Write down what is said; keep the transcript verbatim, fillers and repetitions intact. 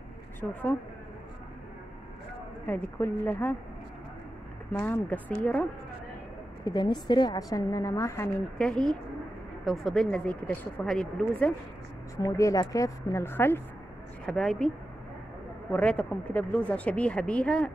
شوفوا هذه كلها أكمام قصيرة كده، نسرع عشان أنا ما حننتهي لو فضلنا زي كده. شوفوا هذه البلوزة، شوفوا موديلها كيف من الخلف حبايبي، وريتكم كده بلوزة شبيهة بيها.